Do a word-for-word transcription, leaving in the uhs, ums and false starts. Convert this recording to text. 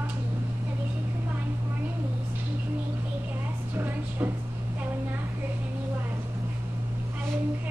Taught me that if you combine corn and yeast, you can make a gas to run trucks that would not hurt any wildlife. I would encourage.